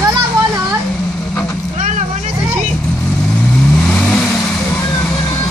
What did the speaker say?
La bona, oi? Clar, la bona és així.